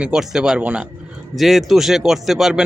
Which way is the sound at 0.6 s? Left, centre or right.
Right.